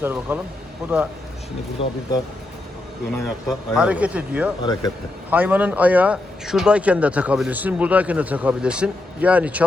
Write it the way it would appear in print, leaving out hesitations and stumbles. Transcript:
Bakalım. Bu da Şimdi burada bir de ön ayakta ayağı var. hareket ediyor. Hareketli. Hayvanın ayağı şuradayken de takabilirsin, buradayken de takabilirsin. Yani.